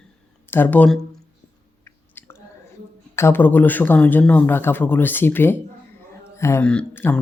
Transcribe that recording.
তারপর কাপড়গুলো শুকানোর জন্য আমরা কাপড়গুলো চিপে আমরা।